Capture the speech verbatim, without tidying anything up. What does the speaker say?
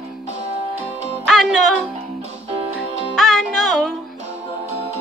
I know, I know.